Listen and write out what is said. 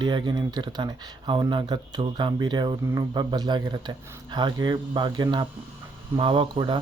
ರೆಡಿಯಾಗಿ ನಿಂತಿರ್ತಾನೆ. ಅವನ ಗತ್ತು ಗಾಂಭೀರ್ಯವನ್ನು ಬದಲಾಗಿರುತ್ತೆ. ಹಾಗೆ ಭಾಗ್ಯನ ಮಾವ ಕೂಡ.